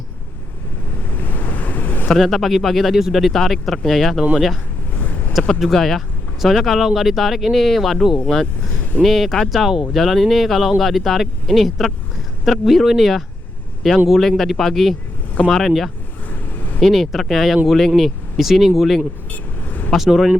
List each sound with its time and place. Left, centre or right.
1.1 s waves: left
2.1 s speech: centre
5.3 s speech: centre
19.3 s vehicle: left
20.0 s speech: centre